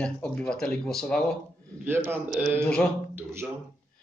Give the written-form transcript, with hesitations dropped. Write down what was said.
Obywateli głosowało? Wie pan... Dużo? Dużo.